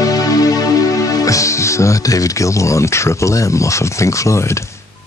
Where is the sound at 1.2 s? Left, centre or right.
Left.